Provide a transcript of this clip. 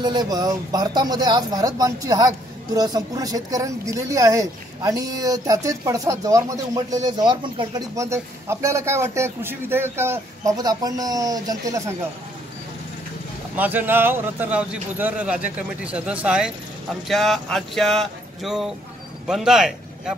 भारतामध्ये आज भारत बंदची हाक संपूर्ण शेतकऱ्यांनी दिलेली आहे आणि त्याचेच पडसाद जव्हारमध्ये उमटलेले, जव्हार पण कडकडीत बंद आहे. आपल्याला काय वाटतंय कृषी विधेयकाबाबत आपण जनतेला सांगा. माझं नाव रतनरावजी बुधर, राज्य कमिटी सदस्य आहे. आमच्या आजच्या जो बंद आहे या.